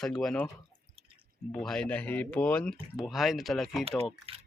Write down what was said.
Tagwan, no? Buhay na hipon, buhay na talakitok.